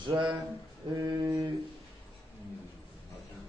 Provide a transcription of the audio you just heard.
Że.